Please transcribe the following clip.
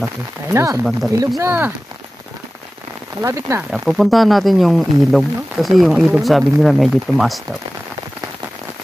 Ay na, Sa banda rito ilog na. Malapit na. Kaya pupuntahan natin yung ilog kasi yung ilog sabi nila medyo tumaas daw.